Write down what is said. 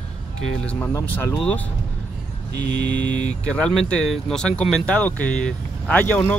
Que les mandamos saludos y que realmente nos han comentado que haya o no.